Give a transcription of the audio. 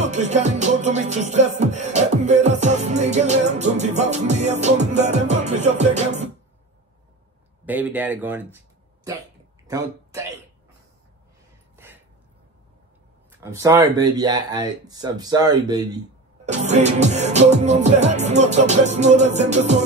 Wirklich keinen Grund, um mich zu stressen. Hätten wir das Hassen nie gelernt und die Waffen nie erfunden, wäre denn wirklich auf der ganzen Baby daddy going to dang, don't dang. I'm sorry, baby. I'm sorry, baby. Frieden. Würden unsere Herzen noch zerbrechen oder sind es nur